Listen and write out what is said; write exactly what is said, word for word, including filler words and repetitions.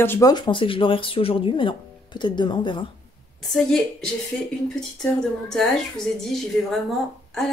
Birchbox, je pensais que je l'aurais reçu aujourd'hui, mais non. Peut-être demain, on verra. Ça y est, j'ai fait une petite heure de montage. Je vous ai dit, j'y vais vraiment à la